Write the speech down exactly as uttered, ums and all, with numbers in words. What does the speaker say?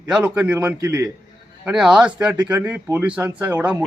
या लोकांनी निर्माण केली आहे. आणि आज त्या ठिकाणी पोलिसांचा एवढा मोठा.